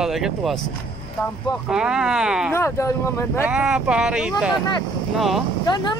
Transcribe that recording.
¿Qué tú haces? Tampoco. Ah. No, yo no me meto. Ah, pajarita. Yo no me meto. No. Yo no.